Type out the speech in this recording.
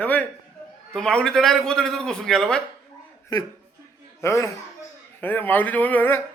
बाई, तो माऊली तर डायरेक्ट गोदडीतच घुसून गेला बाय. होय ना? हे माऊलीच्या उभी होय ना.